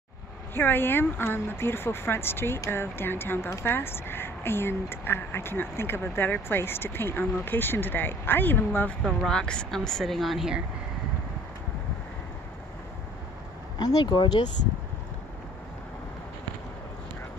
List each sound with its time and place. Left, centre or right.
0.6 s a woman's voice: left
9.0 s speech: centre
13.7 s speech: left